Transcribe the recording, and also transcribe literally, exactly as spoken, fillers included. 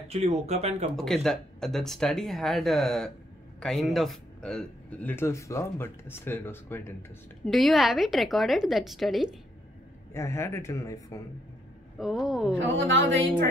Actually woke up and composed. Okay, that that study had a kind of a little flaw, but still it was quite interesting. Do you have it recorded, that study? Yeah, I had it in my phone. Oh. Oh, now the internet.